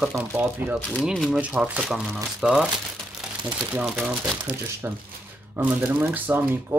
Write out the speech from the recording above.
Կտամ պատվիրատուին, իմ մեջ հարցական մնաց դա։ Ես պետք է անպայման պետք է ճշտեմ։ Ուրեմն դնում ենք սա մի կողմ։